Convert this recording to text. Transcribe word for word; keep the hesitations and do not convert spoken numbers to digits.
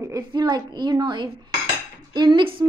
I feel like you know if it makes.